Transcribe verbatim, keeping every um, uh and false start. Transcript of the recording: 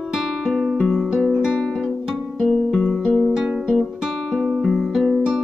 (no speech)